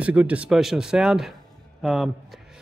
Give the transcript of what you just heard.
A good dispersion of sound.